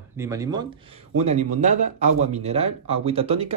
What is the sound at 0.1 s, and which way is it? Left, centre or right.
Speech, centre.